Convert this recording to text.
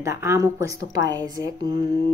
Amo questo paese.